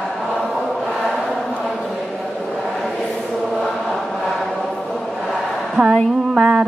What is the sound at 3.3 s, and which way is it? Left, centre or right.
Chant, centre.